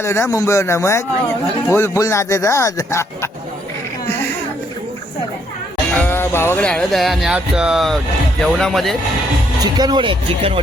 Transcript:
आलो ना मुंबईवर ना, मग फुल फुल नाचायचा आज. भावाकडे हळद आहे आणि आज जेवणामध्ये चिकन वडे, चिकन वडे.